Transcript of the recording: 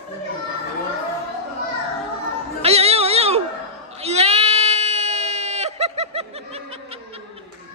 Ayo, ayo, ayo! Yeah!